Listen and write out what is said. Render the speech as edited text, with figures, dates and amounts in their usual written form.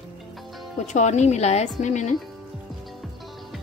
कुछ और नहीं मिलाया इसमें मैंने।